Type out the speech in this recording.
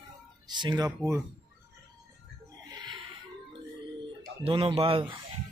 Singapore दोनों बार।